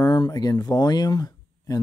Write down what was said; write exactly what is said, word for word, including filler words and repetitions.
Again, volume.